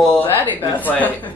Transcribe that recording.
Daddy We play.